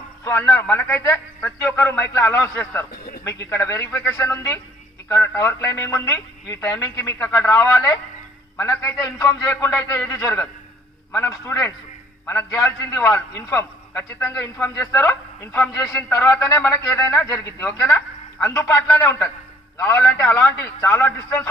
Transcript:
So అన్నారు మనకైతే ప్రతి ఒక్కరు మైక్లో అనౌన్స్ చేస్తారు, మీకు ఇక్కడ వెరిఫికేషన్ ఉంది, ఇక్కడ టవర్ క్లైంబింగ్ ఉంది, ఈ టైమింగ్కి మీకు అక్కడ రావాలి. మనకైతే ఇన్ఫార్మ్ చేయకుండా అయితే ఏది జరగదు. మనం స్టూడెంట్స్, మనకు చేయాల్సింది వాళ్ళు ఇన్ఫార్మ్, ఖచ్చితంగా ఇన్ఫార్మ్ చేస్తారు. ఇన్ఫార్మ్ చేసిన తర్వాతనే మనకి ఏదైనా జరిగింది, ఓకేనా? అందుబాటులోనే ఉంటుంది. కావాలంటే అలాంటి చాలా డిస్టెన్స్.